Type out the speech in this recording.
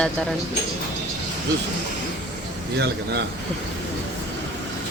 తాగుతారని. Juice ఇవ్వాలి కదా.